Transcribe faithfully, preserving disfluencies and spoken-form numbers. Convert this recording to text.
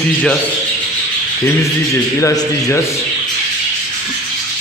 Yıkayacağız. Temizleyeceğiz, ilaçlayacağız.